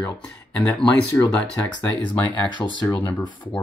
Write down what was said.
And that myserial.txt, that is my actual serial number for